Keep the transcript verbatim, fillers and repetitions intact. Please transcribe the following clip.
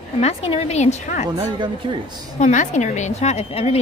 I'm asking everybody in chat. Well, now you got me curious. Well, I'm asking everybody in chat if everybody.